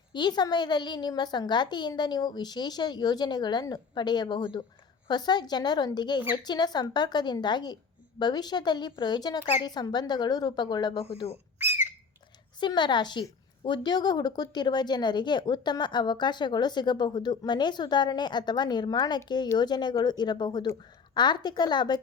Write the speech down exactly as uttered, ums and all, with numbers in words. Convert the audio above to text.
ಈ ಸಮಯದಲ್ಲಿ ನಿಮ್ಮ ಸಂಗಾತಿಯಿಂದ ನೀವು ವಿಶೇಷ ಯೋಜನೆಗಳನ್ನು ಪಡೆಯಬಹುದು. ಹೊಸ ಜನರೊಂದಿಗೆ ಹೆಚ್ಚಿನ ಸಂಪರ್ಕದಿಂದಾಗಿ ಭವಿಷ್ಯದಲ್ಲಿ ಪ್ರಯೋಜನಕಾರಿ ಸಂಬಂಧಗಳು ರೂಪುಗೊಳ್ಳಬಹುದು. ಸಿಂಹರಾಶಿ. ಉದ್ಯೋಗ ಹುಡುಕುತ್ತಿರುವ ಜನರಿಗೆ ಉತ್ತಮ ಅವಕಾಶಗಳು ಸಿಗಬಹುದು. ಮನೆ ಸುಧಾರಣೆ ಅಥವಾ ನಿರ್ಮಾಣಕ್ಕೆ ಯೋಜನೆಗಳು ಇರಬಹುದು. ಆರ್ಥಿಕ ಲಾಭಕ್ಕೆ.